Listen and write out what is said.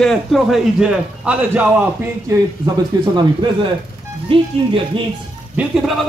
Trochę idzie, ale działa, pięknie zabezpiecza nam imprezę. Wiking jak nic. Wielkie brawa.